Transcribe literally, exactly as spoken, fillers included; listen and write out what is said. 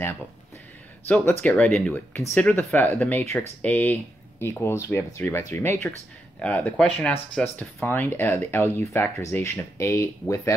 Example. So let's get right into it. Consider the, the matrix A equals, we have a three by three matrix. Uh, the question asks us to find uh, the L U factorization of A without